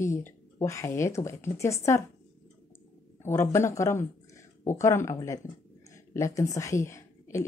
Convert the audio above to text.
وحياته بقت متيسرة، وربنا كرمنا وكرم أولادنا. لكن صحيح.